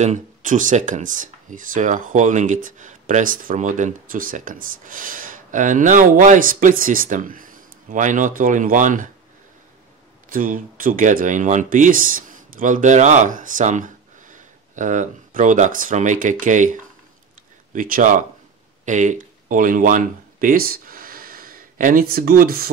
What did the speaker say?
Than 2 seconds. So you are holding it pressed for more than 2 seconds. Now, why split system? Why not all in one, together in one piece? Well, there are some products from AKK which are a all-in-one piece, and it's good.